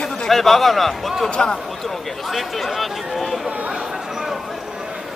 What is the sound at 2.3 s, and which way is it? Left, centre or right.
Speech, centre.